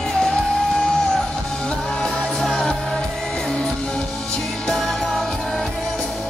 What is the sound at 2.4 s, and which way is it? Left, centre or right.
Music, centre.